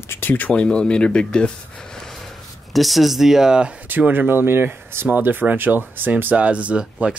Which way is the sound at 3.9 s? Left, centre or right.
Right.